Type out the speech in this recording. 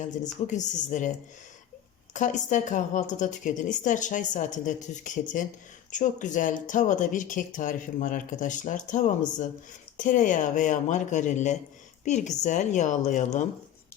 Geldiniz. Bugün sizlere ister kahvaltıda tüketin, ister çay saatinde tüketin. Çok güzel tavada bir kek tarifim var arkadaşlar. Tavamızı tereyağı veya margarinle bir güzel yağlayalım.